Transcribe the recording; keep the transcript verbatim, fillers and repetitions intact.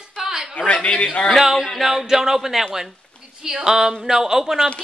Five. All right, maybe. All right. No, no, don't open that one. The teal. Um, no, open up.